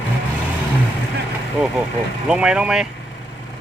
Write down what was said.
โอ้โหโหลงไหมลงไหม